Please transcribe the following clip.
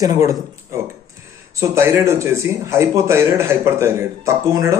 తినకూడదు? Okay, so thyroid వచ్చేసి hypothyroid, hyper thyroid, తక్కువ ఉండడం.